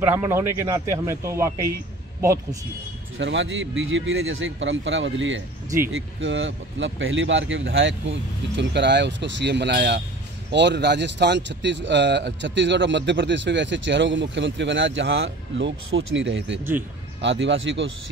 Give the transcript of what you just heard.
ब्राह्मण होने के नाते हमें तो वाकई बहुत खुशी है। शर्मा जी, बीजेपी ने जैसे एक परंपरा बदली है जी, एक मतलब पहली बार के विधायक को जो चुनकर आया उसको सीएम बनाया, और राजस्थान, छत्तीसगढ़ और मध्य प्रदेश में भी ऐसे चेहरों को मुख्यमंत्री बनाया जहां लोग सोच नहीं रहे थे जी। आदिवासी को।